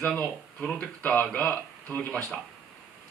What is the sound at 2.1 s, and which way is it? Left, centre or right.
Speech, centre.